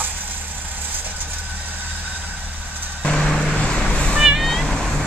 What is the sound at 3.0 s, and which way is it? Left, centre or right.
Vehicle, centre.